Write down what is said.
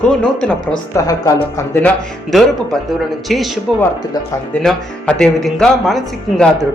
నూతన ప్రోత్సాహకాలు అందిన, దూరపు బంధువుల నుంచి శుభవార్తలు అందిన, అదేవిధంగా మానసికంగా దృఢ.